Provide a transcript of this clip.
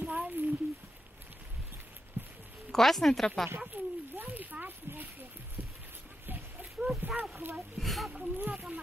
Классная тропа. Тут так много.